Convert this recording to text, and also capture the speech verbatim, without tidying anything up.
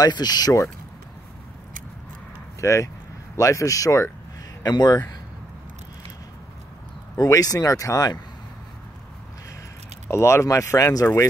Life is short. Okay? Life is short, and we're we're wasting our time. A lot of my friends are wasting.